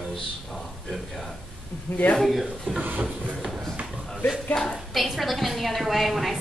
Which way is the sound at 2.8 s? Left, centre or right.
Right.